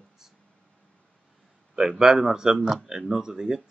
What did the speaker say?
طيب، بعد ما رسمنا النقطة ديت.